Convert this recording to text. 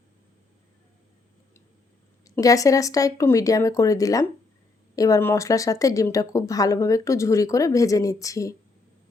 গ্যাসের আঁচটা একটু মিডিয়ামে করে দিলাম। এবার মশলার সাথে ডিমটা খুব ভালোভাবে একটু ঝুরি করে ভেজে নিচ্ছি।